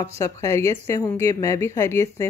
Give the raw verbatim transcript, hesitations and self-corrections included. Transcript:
आप सब खैरियत से होंगे, मैं भी खैरियत से।